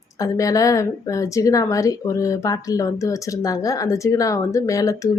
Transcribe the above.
அது மேலே ஜிகினா மாதிரி ஒரு பாட்டிலில் வந்து வச்சுருந்தாங்க. அந்த ஜிகினாவை வந்து மேலே தூவி.